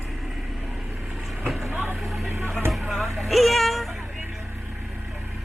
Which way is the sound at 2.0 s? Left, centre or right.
Centre.